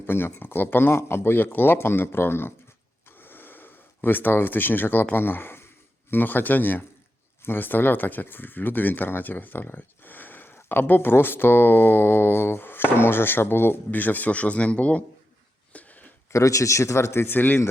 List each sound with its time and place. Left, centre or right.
0.0 s speech: left
3.1 s gasp: left
5.1 s speech: left
15.7 s a sound: centre
16.3 s speech: left